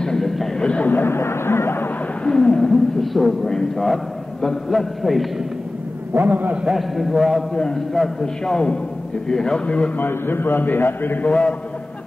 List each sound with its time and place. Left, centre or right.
0.0 s a sound: centre
0.6 s a sound: left
0.8 s speech: left
1.1 s speech: left
2.2 s a man's voice: centre
3.0 s a man's voice: centre
6.1 s a man's voice: right
6.7 s a man's voice: centre
7.5 s a man's voice: centre
9.9 s a man's voice: left
11.2 s a man's voice: left